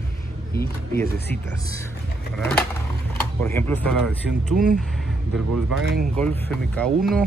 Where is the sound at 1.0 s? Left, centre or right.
Left.